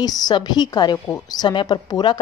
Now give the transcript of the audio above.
सभी कार्यों को समय पर पूरा।